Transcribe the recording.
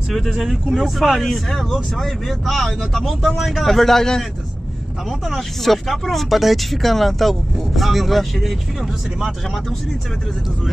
CB300 ele comeu farinha. Você é louco, você vai ver, tá? Nós tá montando lá em É verdade, né? Tá montando, acho que vai ficar pronto. Você pode estar retificando lá, tá? O cilindro lá. Não, deixei ele retificando, se ele mata, já matei um cilindro de CB300 hoje.